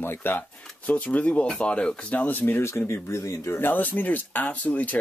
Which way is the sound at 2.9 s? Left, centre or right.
Left.